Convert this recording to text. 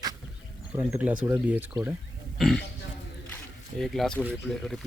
Front glass కూడా BH కోడే. ఏ glass కూడా.